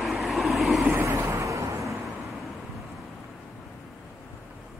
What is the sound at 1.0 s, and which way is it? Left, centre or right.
Vehicle, right.